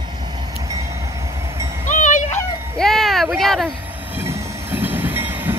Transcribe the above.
Oh, yeah! Yeah, we got him.